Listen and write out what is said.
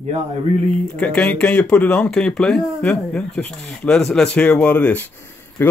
Yeah, I really. Can you put it on? Can you play? Yeah. Just let's hear what it is.